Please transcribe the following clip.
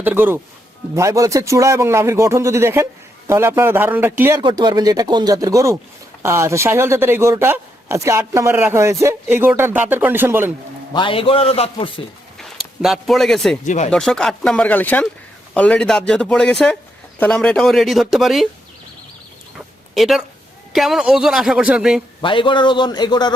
জাতের গরু। ভাই বলেছে চূড়া এবং নাভির গঠন যদি দেখেন তাহলে আপনারা ধারণাটা ক্লিয়ার করতে পারবেন যে এটা কোন জাতের গরু। আচ্ছা, শাহিওয়াল জাতের এই গরুটা আজকে 8 নম্বরে রাখা হয়েছে। এই গরুটার দাঁতের কন্ডিশন বলেন। ভাই, এগোড়ারও দাঁত পড়ছে। দাঁত পড়ে গেছে। জি ভাই। দর্শক, 8 number collection, already দাঁত যেহেতু পড়ে গেছে তাহলে আমরা এটাও রেডি ধরতে পারি। এটার কেমন ওজন আশা করছেন আপনি? ভাই, এগোড়ার ওজন।